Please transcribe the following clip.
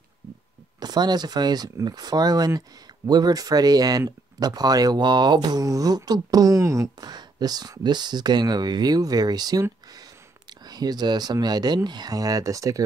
The Five Nights at Freddy's, McFarlane, Withered Freddy, and the Potty Wall. This is getting a review very soon. Here's something I did. I had the sticker.